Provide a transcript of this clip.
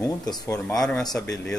Juntas formaram essa beleza.